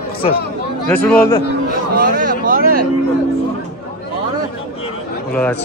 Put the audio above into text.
Qisir. Necha bo'ldi? Ular.